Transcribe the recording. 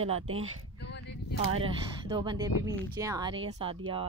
चलाते हैं और दो बंदे अभी भी नीचे आ रहे हैं, सादिया।